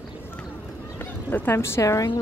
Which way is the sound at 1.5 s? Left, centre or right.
Left.